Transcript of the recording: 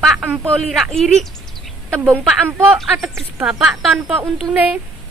Pak Empo Lirak-Lirik. Tembung Pak Empo ateges bapak tanpa untune.